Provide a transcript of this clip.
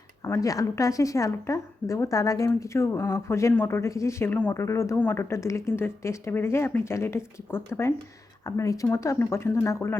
আমার যে আলুটা আছে সেই আলুটা দেবো। তার আগে আমি কিছু ফ্রোজেন মটর রেখেছি, সেগুলো মটরগুলো দেবো। মটরটা দিলে কিন্তু টেস্টটা বেড়ে যায়। আপনি চাইলে এটা স্কিপ করতে পারেন, আপনার ইচ্ছে মতো। আপনি পছন্দ না করলে।